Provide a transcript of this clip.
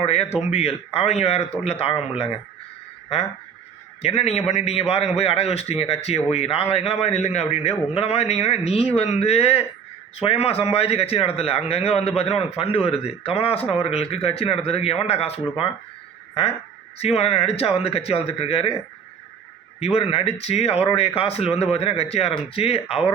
தொம்பிகள் அவங்க வேறு தொல்லை தாங்க முடியலங்க. ஆ, என்ன நீங்கள் பண்ணிட்டீங்க பாருங்கள், போய் அடகு வச்சிட்டீங்க கட்சியை போய். நாங்கள் எங்களை மாதிரி நில்லுங்க அப்படின்ட்டு. உங்களை மாதிரி நீங்கன்னா நீ வந்து சுயமாக சம்பாதிச்சு கட்சி நடத்தலை, அங்கங்கே வந்து பார்த்தீங்கன்னா உனக்கு ஃபண்டு வருது. கமல்ஹாசன் அவர்களுக்கு கட்சி நடத்துறதுக்கு எவன்டா காசு கொடுப்பான்? ஆ, சீமானன் நடித்தா வந்து கட்சி வளர்த்துட்டு இருக்காரு. இவர் நடித்து அவருடைய காசில் வந்து பார்த்தீங்கன்னா கட்சி ஆரம்பித்து அவர்.